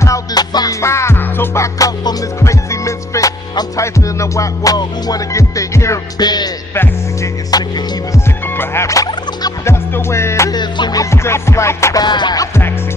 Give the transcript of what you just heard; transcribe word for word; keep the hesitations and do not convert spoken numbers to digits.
Disease. So back up from this crazy misfit. I'm Tyson in the white world who wanna get their ear bit. Facts are getting sicker, even sicker perhaps. That's the way it is, and it's just like that. Facts are